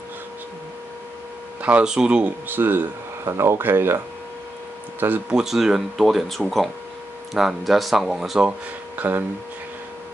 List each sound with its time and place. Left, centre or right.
1.6 s speech: right
5.3 s speech: centre
8.5 s speech: right